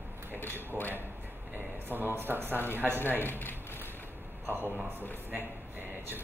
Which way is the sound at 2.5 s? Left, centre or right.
Left.